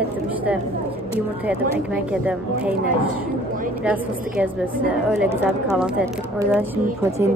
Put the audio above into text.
Ettim işte, yumurta yedim, ekmek yedim, peynir, biraz fıstık ezmesi, öyle güzel bir kahvaltı ettim. O yüzden şimdi protein.